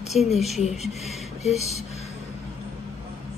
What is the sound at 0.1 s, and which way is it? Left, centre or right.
Speech, centre.